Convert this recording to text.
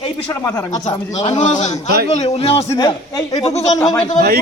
এই বিষয়টা মাথায় রাখবেন। আমি বলি, উনি আমার সিনিয়র, এইটুকু কনফার্ম করতে পারি।